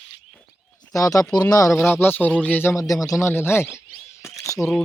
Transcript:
तर आता पूर्ण हरभरा आपला सौर ऊर्जेच्या माध्यमातून आलेला आहे. सौर.